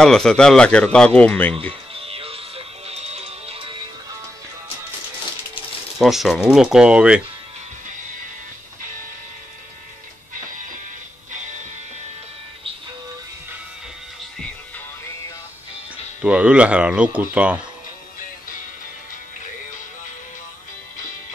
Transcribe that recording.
Tällaista tällä kertaa kumminkin. Tossa on ulko-ovi. Tuo ylhäällä nukutaan.